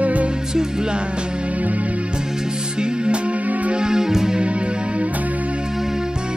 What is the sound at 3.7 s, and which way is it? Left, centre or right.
Music, centre.